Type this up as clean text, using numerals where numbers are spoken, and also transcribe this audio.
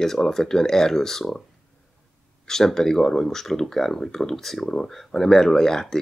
Ez alapvetően erről szól. És nem pedig arról, hogy most produkálunk, vagy produkcióról, hanem erről a játékról.